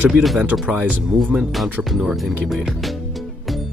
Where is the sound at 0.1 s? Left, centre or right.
Centre.